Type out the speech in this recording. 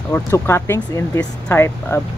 or two cuttings in this type of